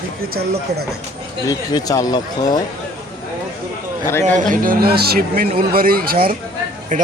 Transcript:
বিক্রি 4 লক্ষ টাকা। বিক্রি 4 লক্ষ। আর এটা? এটা হলো শিপমিন উলবাড়ি সার। এটা।